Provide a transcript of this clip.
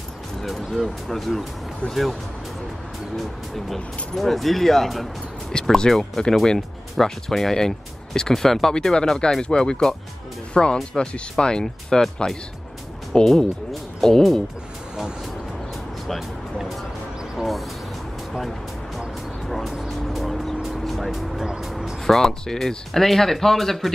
Brazil. Brazil. Brazil. Brazil. Brazil. England. Brasilia. England. It's Brazil are going to win Russia 2018. It's confirmed. But we do have another game as well. We've got France versus Spain, third place. Oh. Oh. France. Spain. France. France. Spain. France. France. France. Spain. France. France it is. And there you have it. Palmer's have predicted.